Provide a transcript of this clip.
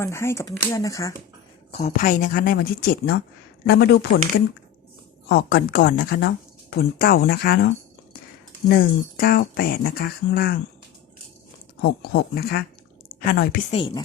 ให้กับเพื่อนๆนะคะ ขออภัยนะคะในวันที่7เนาะเรามาดูผลกัน ออกก่อนนะคะเนาะผลเก่านะคะเนาะ198นะคะ ข้างล่าง66นะคะ ฮานอยพิเศษนะ